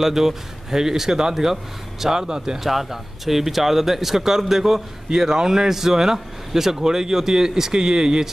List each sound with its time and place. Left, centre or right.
0.0 s speech: centre
2.1 s speech: right
2.6 s speech: centre